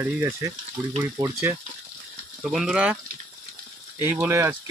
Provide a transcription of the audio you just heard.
দাঁড়িয়ে গেছে, গুড়ি গুড়ি পড়ছে। তো বন্ধুরা, এই বলে আজকে।